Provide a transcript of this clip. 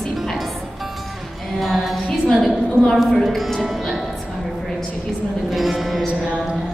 Pipes. And he's one of the Umar Farouk Tourtellotte, that's who I'm referring to. He's one of the greatest players around.